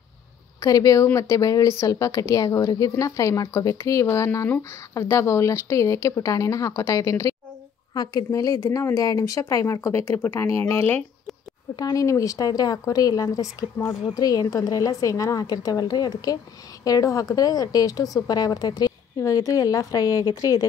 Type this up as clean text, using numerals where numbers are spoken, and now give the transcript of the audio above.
ಕರಿಬೇವು ಮತ್ತು ಬೆಳ್ಳುಳ್ಳಿ ಸ್ವಲ್ಪ ಕಟ್ಟಿ ಆಗೋವರೆಗೂ ಇದನ್ನು ಫ್ರೈ ಮಾಡ್ಕೋಬೇಕ್ರಿ. ಇವಾಗ ನಾನು ಅರ್ಧ ಬೌಲಷ್ಟು ಇದಕ್ಕೆ ಪುಟಾಣಿನ ಹಾಕೋತಾ ಇದ್ದೀನಿ ರೀ. ಹಾಕಿದ ಮೇಲೆ ಇದನ್ನು ಒಂದು 2 ನಿಮಿಷ ಫ್ರೈ ಮಾಡ್ಕೋಬೇಕ್ರಿ ಪುಟಾಣಿ ಎಣ್ಣೆಯಲ್ಲೇ. ಪುಟಾಣಿ ನಿಮ್ಗೆ ಇಷ್ಟ ಇದ್ದರೆ ಹಾಕೋರಿ, ಇಲ್ಲಾಂದರೆ ಸ್ಕಿಪ್ ಮಾಡ್ಬೋದು ರೀ, ಏನು ತೊಂದರೆ ಇಲ್ಲ. ಶೇಂಗಾನೂ ಹಾಕಿರ್ತೇವಲ್ಲ ರೀ, ಅದಕ್ಕೆ ಎರಡು ಹಾಕಿದ್ರೆ ಟೇಸ್ಟು ಸೂಪರಾಗಿ ಬರ್ತೈತೆ ರೀ. ಇವಾಗ ಇದು ಎಲ್ಲ ಫ್ರೈ ಆಗೈತೆ ರೀ.